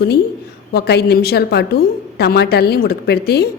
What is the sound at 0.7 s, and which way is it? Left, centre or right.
A woman's voice, left.